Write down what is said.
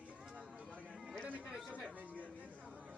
Madam, ఇక్కడ. రమేష్ గారిని.